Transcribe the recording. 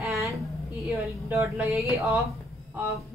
N, ये वाली dot लगेगी, ऑफ।